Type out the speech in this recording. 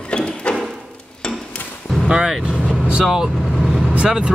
All right, so 7-3.